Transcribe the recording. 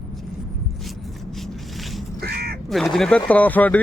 വല്യച്ഛനിപ്പോ എത്ര വർഷമായിട്ട്?